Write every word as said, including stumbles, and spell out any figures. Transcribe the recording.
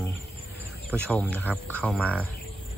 ผู้ชมนะครับเข้ามา